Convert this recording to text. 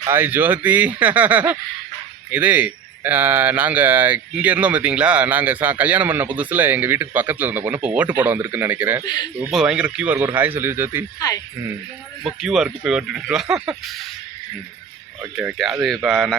Hi ஜோதி. இது நாங்கள் இங்கே இருந்தோம் பார்த்தீங்களா? நாங்கள் கல்யாணம் பண்ண புதுசில் எங்கள் வீட்டுக்கு பக்கத்தில் இருந்த பொண்ணு இப்போ ஓட்டு போட வந்திருக்குன்னு நினைக்கிறேன். ரொம்ப பயங்கர கியூவாக இருக்கு. ஒரு ஹாய் சொல்லி ஜோதி. ஹாய். ரொம்ப கியூவாக இருக்கு, போய் ஓட்டுட்டு வா. Okay okay. அது இப்போ.